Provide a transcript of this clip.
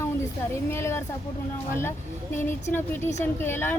ఉంది sir. MLA గారు support ఉండడం వల్ల నేను ఇచ్చిన పిటిషన్కి ఎలా.